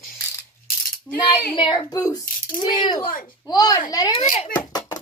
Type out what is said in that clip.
Nightmare Boost. 2, 1, 1. Let it rip.